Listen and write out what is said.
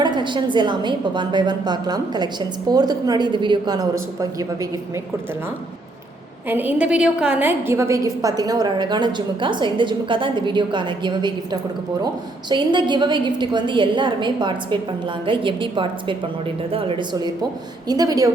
Collections எல்லாமே இப்போ one by one பார்க்கலாம். கலெக்ஷன்ஸ் போகிறதுக்கு முன்னாடி இந்த வீடியோக்கான ஒரு super give away கிஃப்ட்மே கொடுத்துடலாம். அண்ட் இந்த வீடியோக்கான give away gift பார்த்தீங்கன்னா ஒரு அழகான ஜுமுக்கா. ஸோ இந்த ஜுமுக்கா தான் இந்த வீடியோக்கான கிவ் அவே கிஃப்டாக கொடுக்க போகிறோம். ஸோ இந்த கிவ் அவே கிஃப்ட்டுக்கு வந்து எல்லாருமே பார்ட்டிசிபேட் பண்ணலாங்க. எப்படி பார்ட்டிசிபேட் பண்ணணும் அப்படின்றது ஆல்ரெடி சொல்லியிருப்போம். இந்த வீடியோ.